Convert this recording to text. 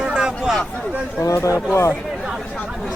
15 টাকা পোয়া।